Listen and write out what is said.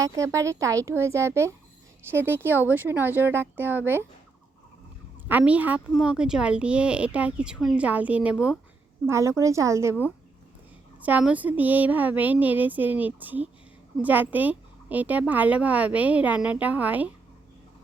একেবারে টাইট হয়ে যাবে, সেদিকে অবশ্যই নজর রাখতে হবে। আমি হাফ মগ জল দিয়ে এটা কিছুক্ষণ জাল দিয়ে নেব, ভালো করে জাল দেব। চামচ দিয়ে এইভাবে নেড়ে চেড়ে নিচ্ছি যাতে এটা ভালোভাবে রান্নাটা হয়।